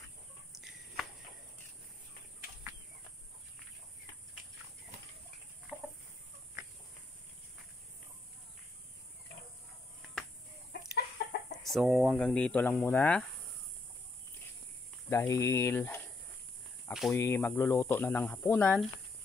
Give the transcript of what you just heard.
So hanggang dito lang muna dahil ako'y magluluto na ng hapunan.